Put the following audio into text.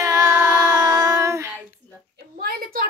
मैले।